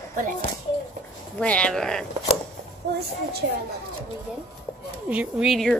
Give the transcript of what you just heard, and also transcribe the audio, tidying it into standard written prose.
Whatever. Whatever. Well, this is the chair I love to read in. You read your.